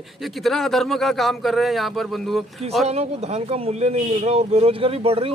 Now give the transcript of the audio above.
ये कितना अधर्म का काम कर रहे हैं यहाँ पर बंधुओं। किसानों को धान का मूल्य नहीं मिल रहा और बेरोजगारी बढ़ रही।